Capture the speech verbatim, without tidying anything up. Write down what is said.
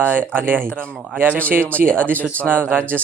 आले आहे. याविषयीची अधिसूचना राज्य.